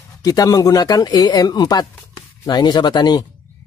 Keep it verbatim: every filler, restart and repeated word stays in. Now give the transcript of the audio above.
Kita menggunakan E M empat. Nah, ini sahabat tani.